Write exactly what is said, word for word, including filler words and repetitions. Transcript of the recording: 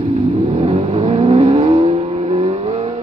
(no speech)